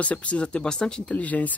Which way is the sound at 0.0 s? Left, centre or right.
Left.